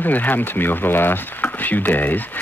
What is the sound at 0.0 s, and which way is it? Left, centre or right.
Speech, left.